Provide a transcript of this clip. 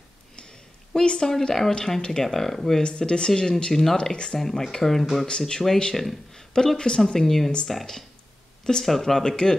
We started our time together with the decision to not extend my current work situation, but look for something new instead. This felt rather good.